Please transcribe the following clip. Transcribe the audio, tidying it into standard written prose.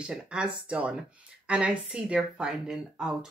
Has done. And I see they're finding out.